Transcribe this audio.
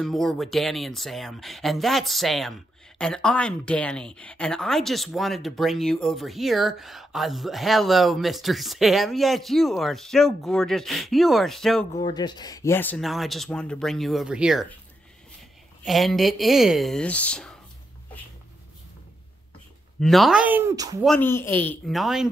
More with Danny and Sam, and that's Sam, and I'm Danny, and I just wanted to bring you over here. Hello, Mr. Sam. Yes, you are so gorgeous. You are so gorgeous. Yes, and now I just wanted to bring you over here. And it is 9:28.